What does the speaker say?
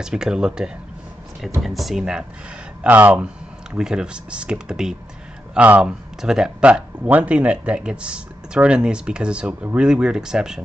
We could have looked at it and seen that. We could have skipped the B. So that. But one thing that gets thrown in these, because it's a really weird exception.